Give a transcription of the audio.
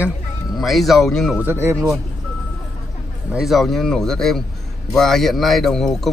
Máy dầu nhưng nổ rất êm luôn. Máy dầu nhưng nổ rất êm. Và hiện nay đồng hồ công.